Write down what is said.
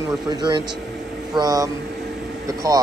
Refrigerant from the car.